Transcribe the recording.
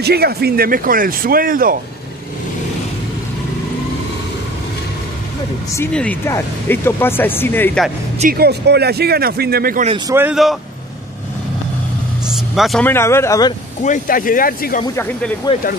Llega a fin de mes con el sueldo. Sin editar. Esto pasa sin editar. Chicos, hola, ¿llegan a fin de mes con el sueldo? Más o menos, a ver, cuesta llegar, chicos, a mucha gente le cuesta.